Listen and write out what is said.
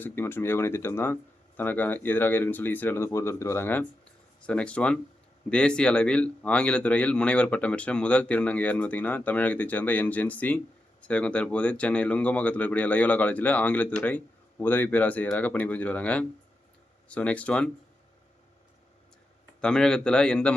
சக்தி மற்றும் ஏவுகணை திட்டம் தான் தனக்கு எதிராக இருக்குன்னு சொல்லி இஸ்ரேல் வந்து போர் தொடுத்துட்டு வராங்க. So next one, தேசிய அளவில் ஆங்கிலத்துறையில் முனைவர் பட்டம் பெற்ற முதல் திருநங்கை யாருன்னு பார்த்தீங்கன்னா தமிழகத்தைச் சேர்ந்த என் gen Z. So இவங்க தற்போது சென்னை நுங்கம்பாக்கத்தில் இருக்கக்கூடிய லயோலா காலேஜில் ஆங்கிலத்துறை உதவி பேராசிரியராக பணிபுரிஞ்சிட்டு வராங்க. So next one, தமிழகத்தில் எந்த